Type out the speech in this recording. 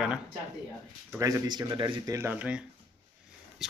है ना? तो गाइस अभी इसके अंदर डैडी जी तेल डाल रहे हैं।